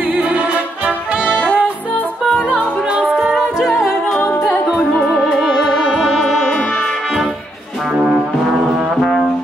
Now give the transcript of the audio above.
Esas palabras que llenan de dolor.